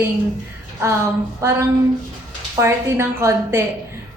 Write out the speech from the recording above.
Parang party ng konti.